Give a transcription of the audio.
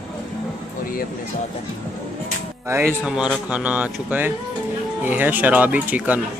और ये अपने साथ है। गाइस हमारा खाना आ चुका है, ये है शराबी चिकन।